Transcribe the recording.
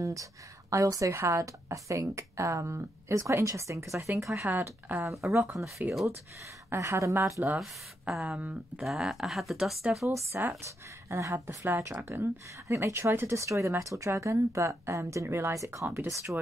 I also had, I think, it was quite interesting because I think I had a rock on the field. I had a Madlove there. I had the Dust Devil set, and I had the Flare Dragon. I think they tried to destroy the Metal Dragon, but didn't realise it can't be destroyed.